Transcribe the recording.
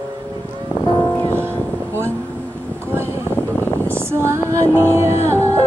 阮过山岭。